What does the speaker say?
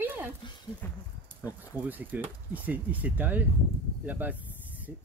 Donc ce qu'on veut, c'est qu'il s'étale, la base.